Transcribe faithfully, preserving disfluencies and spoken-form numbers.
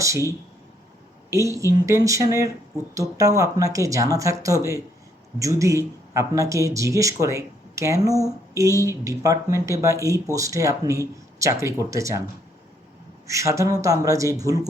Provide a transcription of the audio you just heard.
এই ইন্টেনশনের উত্তরটাও আপনাকে জানা থাকতে হবে। যদি আপনাকে জিজ্ঞেস করে কেন এই ডিপার্টমেন্টে বা এই পোস্টে আপনি চাকরি করতে চান। সাধারণত আমরা যে ভুল।